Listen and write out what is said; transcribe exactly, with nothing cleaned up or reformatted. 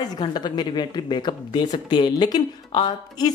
घंटा तक मेरी बैटरी बैकअप दे सकती है। लेकिन आप इस